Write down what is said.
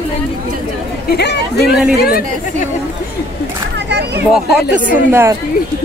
दुल्हन ही दुल्हन, बहुत सुंदर।